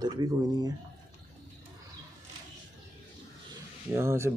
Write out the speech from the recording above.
उधर भी कोई नहीं है। यहाँ से।